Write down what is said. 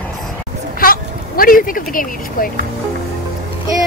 What do you think of the game you just played?